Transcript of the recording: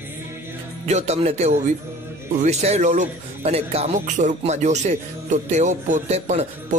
જો તમને તેઓ વિષય લોલુપ અને કામુક સ્વરૂપમાં જોશે તો તેઓ પોતે પણ.